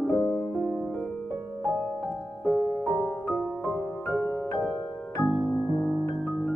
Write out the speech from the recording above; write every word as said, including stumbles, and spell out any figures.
(no speech)